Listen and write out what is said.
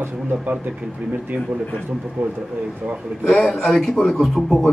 La segunda parte, que el primer tiempo le costó un poco el trabajo al equipo. Al equipo le costó un poco.